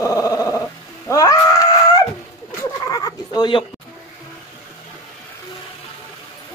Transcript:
Ah! Isuyok.